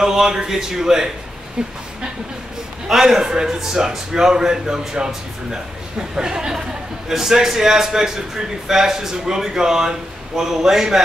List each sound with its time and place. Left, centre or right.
0.0 s a man's voice: centre
2.9 s a man's voice: centre